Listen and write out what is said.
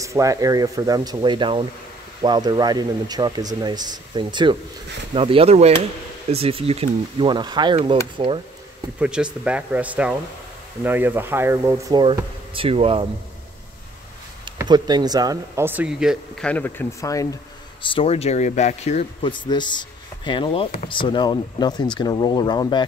Flat area for them to lay down while they're riding in the truck is a nice thing too. Now the other way is if you want a higher load floor, you put just the backrest down, and now you have a higher load floor to put things on. Also, you get kind of a confined storage area back here. It puts this panel up, so now nothing's going to roll around back.